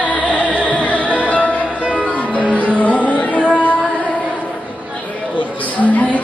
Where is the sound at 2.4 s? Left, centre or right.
Right.